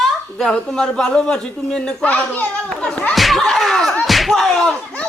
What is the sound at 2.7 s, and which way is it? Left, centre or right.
Children playing, centre.